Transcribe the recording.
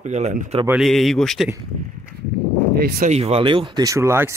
Galera, trabalhei aí e gostei. É isso aí, valeu. Deixa o like.